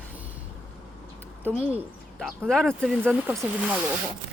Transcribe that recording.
Тому так, зараз це він заникався від малого.